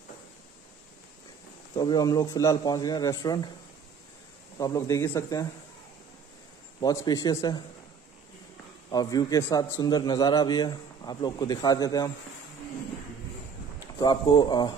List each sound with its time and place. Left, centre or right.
1.8 s a man's voice: centre
4.6 s a man's voice: centre
6.8 s a man's voice: centre
8.9 s a man's voice: centre
13.9 s a man's voice: centre